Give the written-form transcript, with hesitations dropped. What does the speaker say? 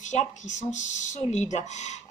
fiables, qui sont solides.